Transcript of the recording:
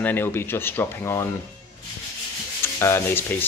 And then he'll be just dropping on these pieces.